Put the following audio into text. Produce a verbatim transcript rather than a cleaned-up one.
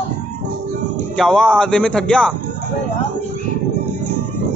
क्या हुआ, आधे में थक गया?